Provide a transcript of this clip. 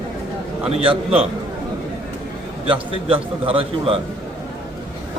आणि यातनं जास्तीत जास्त धाराशिवला.